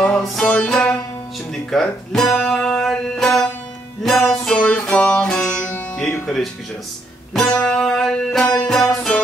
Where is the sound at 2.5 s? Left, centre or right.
Centre.